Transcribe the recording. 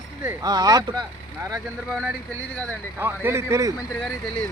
నారా చంద్రబాబు నాయుడుకి తెలియదు కదండి, తెలియదు. ముఖ్యమంత్రి గారికి తెలియదు.